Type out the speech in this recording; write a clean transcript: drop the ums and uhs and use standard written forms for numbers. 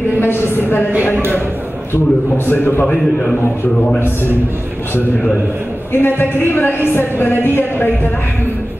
للمجلس البلدي أيضا. Tout le Conseil de Paris également, je le remercie pour cette médaille. إن تكريم رئيسة بلدية بيت لحم.